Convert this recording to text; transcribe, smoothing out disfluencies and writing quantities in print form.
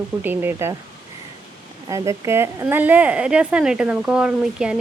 കൂട്ടിയിട്ടുണ്ട് കേട്ടോ. അതൊക്കെ നല്ല രസമാണ് കേട്ടോ നമുക്ക് ഓർമ്മിക്കാൻ.